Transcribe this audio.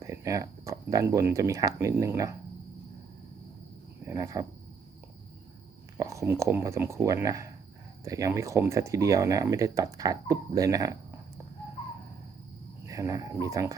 เห็นไหมฮะด้านบนจะมีหักนิดนึงนะ เนี่ยนะครับ ก็คมๆพอสมควรนะ แต่ยังไม่คมสักทีเดียวนะ ไม่ได้ตัดขาดปุ๊บเลยนะฮะ เนี่ยนะมีทั้ง